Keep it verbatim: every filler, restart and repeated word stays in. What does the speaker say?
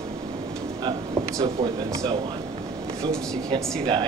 Uh, so forth and so on. Oops, you can't see that.